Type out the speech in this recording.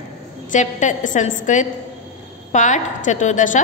Chapter Sanskrit पाठ चतुर्दश।